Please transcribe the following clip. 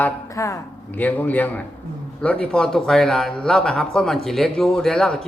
ค่ะ เลี้ยงของเลี้ยงน่ะ รถที่พอตุกไข่ล่ะเราไปหับคนมันขี้เหล็กอยู่เดี๋ยวเราก็